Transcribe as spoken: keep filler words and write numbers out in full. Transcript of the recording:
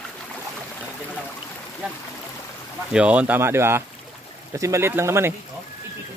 Yon, tama di ba? Kasi maliit lang naman eh.